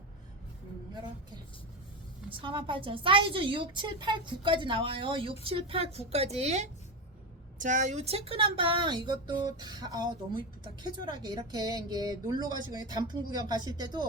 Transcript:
이렇게 48,000원. 사이즈 6, 7, 8, 9까지 나와요. 6, 7, 8, 9까지. 자, 요 체크 남방 이것도 다 너무 이쁘다. 캐주얼하게 이렇게 이게 놀러 가시고 단풍 구경 가실 때도.